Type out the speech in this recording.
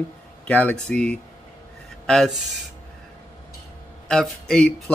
Galaxy S F8 Plus.